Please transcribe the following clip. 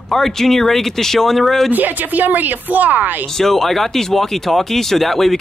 All right, Junior, ready to get the show on the road? Yeah, Jeffy, I'm ready to fly. So I got these walkie-talkies so that way we